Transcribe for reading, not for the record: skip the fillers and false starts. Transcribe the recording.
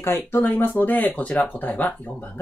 解となりますので、こちら答えは4番が